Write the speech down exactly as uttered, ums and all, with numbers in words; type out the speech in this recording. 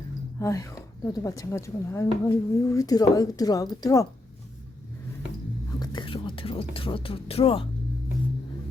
아휴, 너도 마찬가지구나. 아유, 아유, 아유, 들어, 아유, 들어, 아유, 들어. 아유, 들어, 들어, 들어, 들어, 들어.